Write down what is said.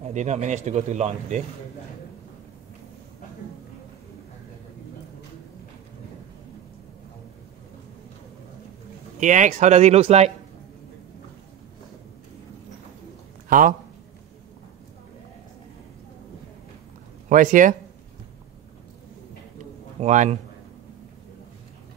I did not manage to go to lawn today. TX, how does it look like? How? What is here? 1.